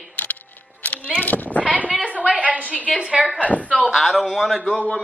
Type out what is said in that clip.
Lives 10 minutes away and she gives haircuts. So I don't want to go with